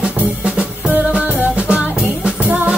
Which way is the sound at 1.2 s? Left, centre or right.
Right.